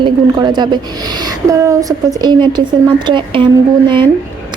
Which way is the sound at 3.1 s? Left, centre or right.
Centre.